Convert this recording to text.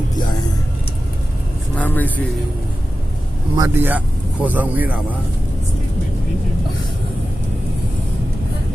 ပြရင်ခဏမိတ်ဆွေတွေကိုအမတ်တရခေါ်ဆောင်ခဲ့တာပါ။